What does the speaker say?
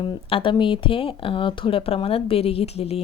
आता मी इथे थोड्या प्रमाणात बेरी घेतलेली.